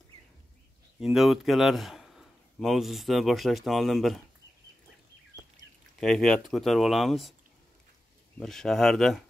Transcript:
Indoutkalar mavzusini boshlashdan oldin bir kayfiyatni ko'tarib olamiz. Bir shaharda.